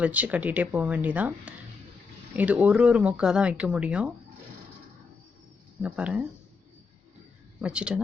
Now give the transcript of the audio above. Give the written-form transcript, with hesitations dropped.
வச்சு கட்டிகிட்டே போக வேண்டியதான். இது ஒரு ஒரு மொக்காக தான் வைக்க முடியும். இங்கே பாருங்கள், வச்சுட்டேன்னா.